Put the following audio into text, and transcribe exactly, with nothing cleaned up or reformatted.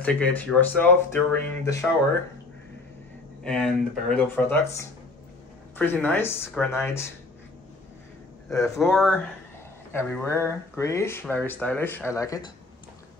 Investigate yourself during the shower. And Byredo products. Pretty nice granite uh, floor everywhere, grayish, very stylish. I like it.